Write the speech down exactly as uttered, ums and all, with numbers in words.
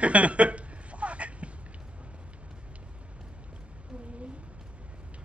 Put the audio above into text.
Fuck.